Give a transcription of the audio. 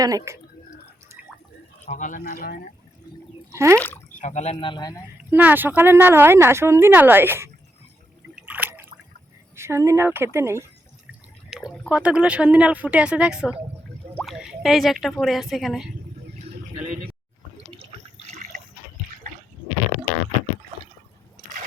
অনেক। সকালে নাল হয় না? হ্যাঁ। সকালের নাল হয় না? না, সকালের নাল হয় না, সন্ধি নাল হয়। সন্ধি নাল খেতে নেই। কতগুলো সন্ধি নাল ফুটে আছে দেখছো? এই যে একটা পড়ে আছে এখানে। তাহলে এটা।